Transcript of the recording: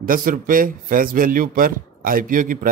10 रुपये face value पर IPO की।